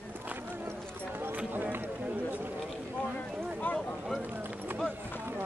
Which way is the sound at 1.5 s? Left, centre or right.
Right.